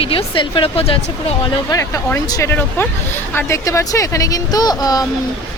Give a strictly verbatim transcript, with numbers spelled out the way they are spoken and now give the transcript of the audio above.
Video সেলফের ওপর যাচ্ছে পুরো অল ওভার একটা অরেঞ্জ শেডের ওপর। আর দেখতে পাচ্ছ এখানে কিন্তু।